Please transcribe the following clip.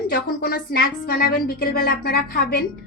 যখন কোনো স্ন্যাক্স বানাবেন বিকেলবেলা আপনারা খাবেন।